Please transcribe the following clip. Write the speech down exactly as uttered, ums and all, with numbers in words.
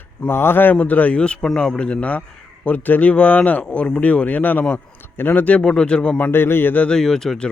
நம்ம ஆகாய முத்ரா யூஸ் பண்ணோம் அப்படின்னு சொன்னால் ஒரு தெளிவான ஒரு முடிவு வரும். ஏன்னா நம்ம என்னென்னத்தையும் போட்டு வச்சுருப்போம் மண்டையில், எதை எதை யோசித்து வச்சுருப்போம்.